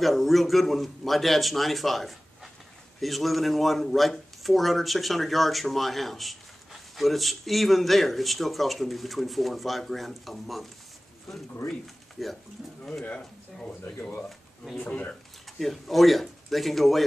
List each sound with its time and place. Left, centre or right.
0.0 s speech: centre
12.2 s speech: centre
13.2 s speech: centre
14.8 s speech: left
15.6 s speech: centre